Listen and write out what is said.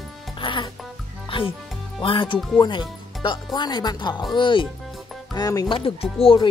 Wow, chú cua này tợn quá này bạn thỏ ơi. Mình bắt được chú cua rồi.